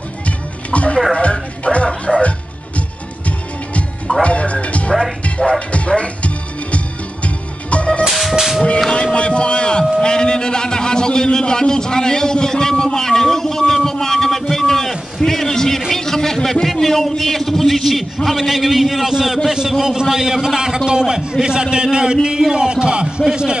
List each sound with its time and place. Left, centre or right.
0.7 s music: left
2.1 s music: centre
4.2 s music: left
8.1 s music: centre
9.1 s a sound: left; by 18.0 s centre
18.2 s a man's voice: centre
22.5 s music: right
23.3 s a man's voice: right